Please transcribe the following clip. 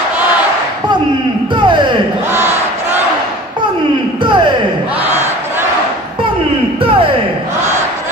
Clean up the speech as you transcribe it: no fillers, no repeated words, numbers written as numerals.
Vande Vande Vande.